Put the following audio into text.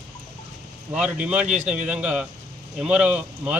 వారు డిమాండ్ చేసిన విధంగా ఎంఆర్ఓ.